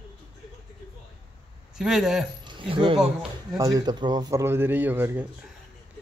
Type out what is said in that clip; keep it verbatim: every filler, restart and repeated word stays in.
Si vede? I due Pokémon. Non si- Aspetta, provo a farlo vedere io perché.